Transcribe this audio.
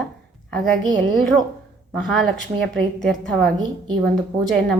ಹಾಗಾಗಿ ಎಲ್ಲರೂ ಮಹಾಲಕ್ಷ್ಮಿಯ ಪ್ರೀತ್ಯರ್ಥವಾಗಿ ಈ ಒಂದು ಪೂಜೆಯನ್ನು.